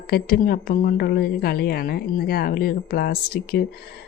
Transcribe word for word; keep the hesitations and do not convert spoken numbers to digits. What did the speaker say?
ബക്കറ്റും കപ്പും കൊണ്ടുള്ളൊരു കളിയാണ്. ഇന്ന് രാവിലെ ഒരു പ്ലാസ്റ്റിക്.